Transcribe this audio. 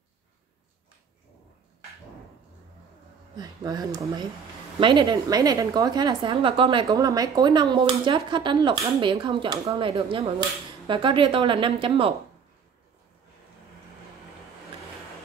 Đây, ngoại hình của máy. Máy này trên cối khá là sáng và con này cũng là máy cối nông mô bên chết, khách đánh lục đánh biển không chọn con này được nha mọi người. Và có ria tô là 5.1.